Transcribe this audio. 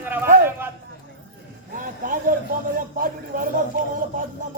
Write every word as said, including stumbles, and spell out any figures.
நான் தாஞ்சாவூர் போகும்போது, பாட்டி வீட்டுக்கு வரும்போது போகும்போதெல்லாம் பார்த்து தான்.